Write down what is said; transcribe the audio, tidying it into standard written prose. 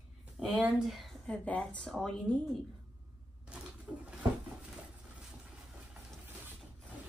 And that's all you need.